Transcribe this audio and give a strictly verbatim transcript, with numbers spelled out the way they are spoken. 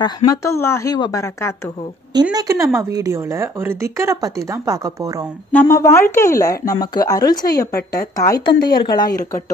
ரஹ்மத்துல்லாஹி வபரகாத்துஹு. இன்னைக்கு நம்ம வீடியோல ஒரு திக்கரை பத்தி தான் பார்க்க போறோம். நம்ம வாழ்க்கையில நமக்கு அருள் செய்யப்பட்ட தாய் தந்தையர்களா இருக்கட்டும்.